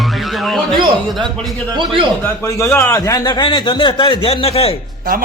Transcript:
દાંત પડી ગયો, દાંત પડી ગયો, દાંત પડી ગયો. આ ધ્યાન નખાય ને ચંદ્રેશ, તારે ધ્યાન નખાય.